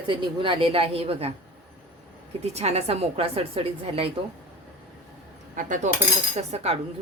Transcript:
निघून आलेला आहे बघा, किती छान असा मोकळा सडसडीत झाला आहे तो. आता तो आपण मस्त असा काढून घेऊ.